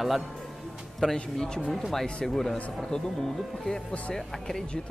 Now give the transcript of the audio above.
Ela transmite muito mais segurança para todo mundo, porque você acredita.